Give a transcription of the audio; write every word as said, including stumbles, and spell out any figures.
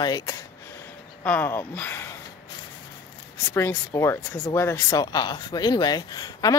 Like, um, spring sports, 'cause the weather's so off. But anyway, I'm